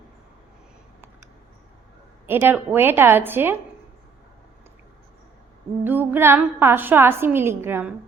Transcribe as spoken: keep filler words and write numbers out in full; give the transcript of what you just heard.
এটার ওয়েট আছে দু গ্রাম পাঁচশো আশি মিলিগ্রাম।